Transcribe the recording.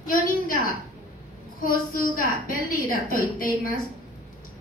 4人が交通が便利だと言っています。